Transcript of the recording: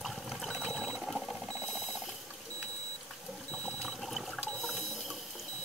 (no speech)